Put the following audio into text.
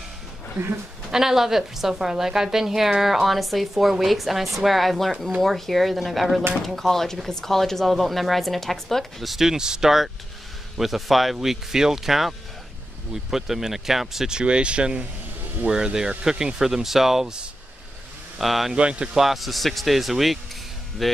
And I love it so far. Like, I've been here, honestly, 4 weeks, and I swear I've learned more here than I've ever learned in college, because college is all about memorizing a textbook. The students start with a 5-week field camp. We put them in a camp situation where they are cooking for themselves and going to classes 6 days a week.